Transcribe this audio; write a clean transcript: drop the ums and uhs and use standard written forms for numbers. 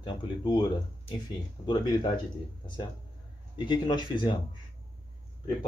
Tempo ele dura, enfim, a durabilidade dele, tá certo? E o que que nós fizemos?